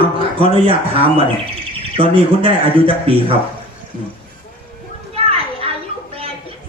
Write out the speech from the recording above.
ขออนุญาตถามมาเนี่ยตอนนี้คุณได้อายุจักปีครับ คุณยายอายุ